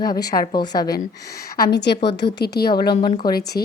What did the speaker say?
সার পৌঁছাবেন। আমি যে পদ্ধতিটি অবলম্বন করেছি।